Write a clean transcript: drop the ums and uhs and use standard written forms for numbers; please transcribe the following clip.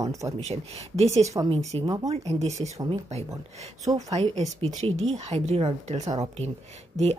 Bond formation. This is forming sigma bond and this is forming pi bond. So 5 sp3d hybrid orbitals are obtained. They